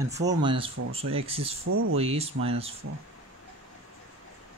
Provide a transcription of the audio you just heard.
And 4 minus 4, so x is 4, y is minus 4.